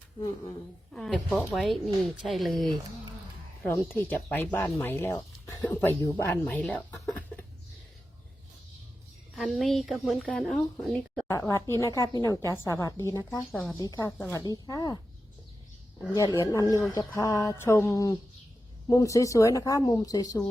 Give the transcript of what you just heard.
เพาะไว้นี่ใช่เลย พร้อมที่จะไปบ้านใหม่แล้ว ไปอยู่บ้านใหม่แล้ว อันนี้ก็เหมือนกัน เอ้า อันนี้ก็สวัสดีนะคะ พี่น้องจ๋าสวัสดีนะคะ สวัสดีค่ะ สวัสดีค่ะยายเหรียญอันนี้จะพาชม มุมสวยๆนะคะ มุมส